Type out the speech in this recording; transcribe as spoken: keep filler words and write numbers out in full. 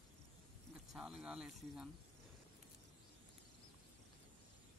ఇంకా చాలా కాలేదు సీజన్.